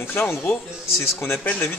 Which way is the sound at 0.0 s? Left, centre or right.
Left.